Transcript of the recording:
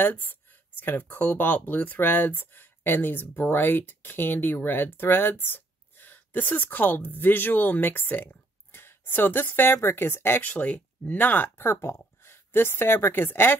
These kind of cobalt blue threads and these bright candy red threads. This is called visual mixing. So this fabric is actually not purple. This fabric is actually